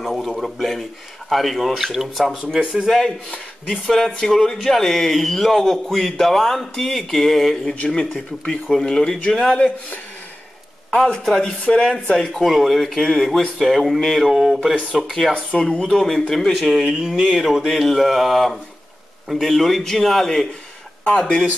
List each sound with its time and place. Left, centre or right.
0.0 s a man's voice: centre
2.6 s speech: centre
3.6 s speech: centre
7.8 s speech: left
11.0 s speech: centre
11.6 s speech: left
12.4 s speech: centre
14.2 s speech: centre
15.5 s speech: centre
16.8 s speech: centre